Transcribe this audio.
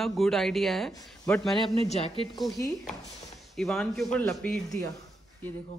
Good idea है, but मैंने अपने जैकेट को ही इवान के ऊपर लपेट दिया। ये देखो।